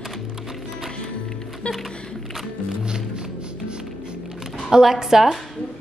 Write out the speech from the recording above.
Alexa,